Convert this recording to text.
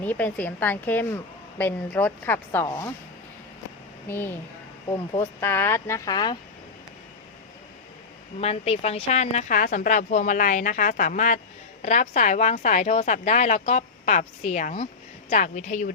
นี่เป็นสีน้ำตาลเข้มเป็นรถขับ 2 นี่ปุ่ม push start นะคะ multifunction นะคะสำหรับพวงมาลัยนะคะ สามารถรับสายวางสายโทรศัพท์ได้แล้วก็ปรับเสียงจากวิทยุ